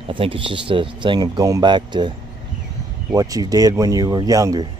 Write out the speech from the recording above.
I think it's just a thing of going back to what you did when you were younger.